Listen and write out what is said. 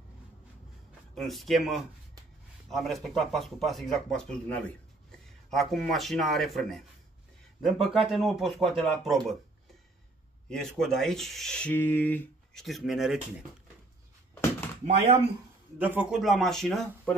În schemă am respectat pas cu pas exact cum a spus dumnealui. Acum mașina are frâne. Din păcate nu o pot scoate la probă. E Skoda aici și știți cum e, ne reține. Mai am de făcut la mașină până